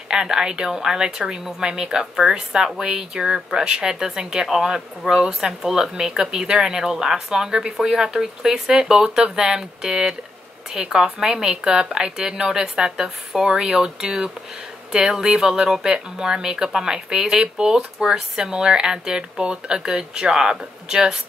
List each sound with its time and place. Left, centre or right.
0.1 s speech: centre